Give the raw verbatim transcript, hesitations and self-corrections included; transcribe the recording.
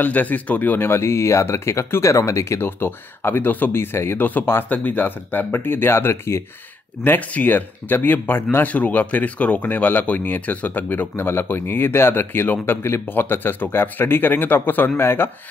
जैसी स्टोरी होने वाली है, ये याद रखिएगा। क्यों कह रहा हूं मैं, देखिए दोस्तों अभी दो सौ बीस है, ये दो सौ पाँच तक भी जा सकता है, बट ये याद रखिए नेक्स्ट ईयर जब ये बढ़ना शुरू होगा फिर इसको रोकने वाला कोई नहीं है, छह सौ तक भी रोकने वाला कोई नहीं है। ये याद रखिए, लॉन्ग टर्म के लिए बहुत अच्छा स्टॉक है। आप स्टडी करेंगे तो आपको समझ में आएगा।